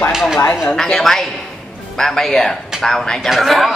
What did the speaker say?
Bạn còn lại ngận ăn kìa bay. Ba bay kìa. Tao nãy trả lời số.